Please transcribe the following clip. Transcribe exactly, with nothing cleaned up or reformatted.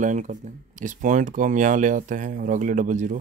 Line करते हैं। इस पॉइंट को हम यहाँ ले आते हैं और अगले डबल जीरो।